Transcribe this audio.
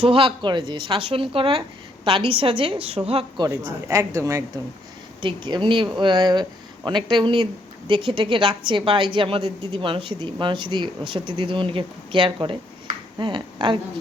সোহাগ করে যে, শাসন করা তারই সাজে, সোহাগ করে যে। একদম একদম ঠিক। এমনি অনেকটা উনি দেখে টেকে রাখছে, বা এই যে আমাদের দিদি মানসীদি সত্যি দিদিমণিকে খুব কেয়ার করে। হ্যাঁ, আর।